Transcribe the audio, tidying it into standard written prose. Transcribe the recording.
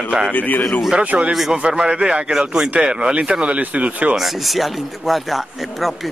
Lo deve dire lui. Però ce lo devi confermare te anche dal tuo interno, dall'interno dell'istituzione. Sì, guarda, è proprio.